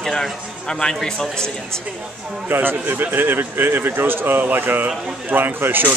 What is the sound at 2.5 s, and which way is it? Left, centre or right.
Speech, right.